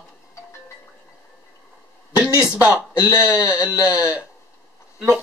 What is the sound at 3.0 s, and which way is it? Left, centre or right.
Speech, left.